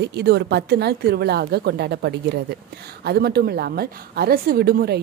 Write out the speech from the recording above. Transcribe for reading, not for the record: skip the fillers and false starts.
இது ஒரு 10 நாள் திருவிழாவாக கொண்டாடப்படுகிறது. அது மட்டும் இல்லாமல் அரசு விடுமுறை.